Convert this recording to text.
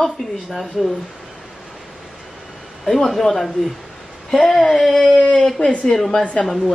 Not finished now, so are you wondering what I'm doing? Hey, kwesi romance mami.